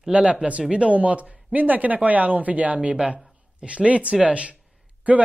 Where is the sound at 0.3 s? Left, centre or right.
Right.